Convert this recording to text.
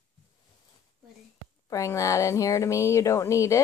Bring that in here to me. You don't need it.